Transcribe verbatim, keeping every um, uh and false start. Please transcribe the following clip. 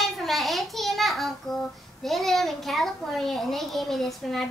From my auntie and my uncle. They live in California, and they gave me this for my